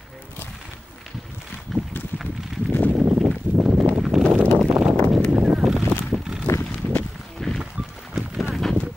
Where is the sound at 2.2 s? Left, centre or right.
Centre.